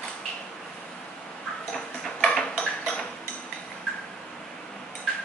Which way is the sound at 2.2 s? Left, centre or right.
Centre.